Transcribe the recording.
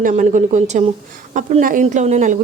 అనుకోని కొంచెము, అప్పుడు నా ఇంట్లో ఉన్న నలుగురు.